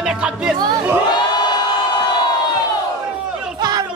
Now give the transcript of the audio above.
Minha cabeça.